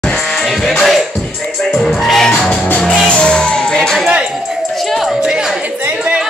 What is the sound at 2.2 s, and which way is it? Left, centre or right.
Music, centre.